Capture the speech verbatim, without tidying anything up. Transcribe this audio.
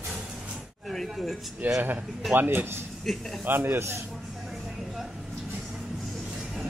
Very good. Yeah, one each. One each.